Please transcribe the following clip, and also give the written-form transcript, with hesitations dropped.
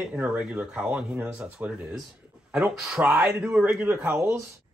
An irregular cowl, and he knows that's what it is. I don't try to do irregular cowls.